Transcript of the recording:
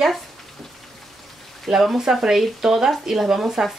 La vamos a freír todas y las vamos a